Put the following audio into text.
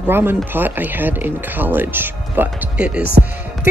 Ramen pot I had in college, but it is